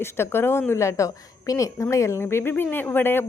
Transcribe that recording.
ഇഷ്ടക്കുറവൊന്നുമില്ല കേട്ടോ. പിന്നെ നമ്മുടെ എൽനി ബേബി പിന്നെ ഇവിടെ.